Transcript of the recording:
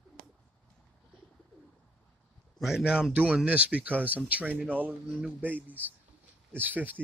Right now I'm doing this because I'm training all of the new babies. It's 50.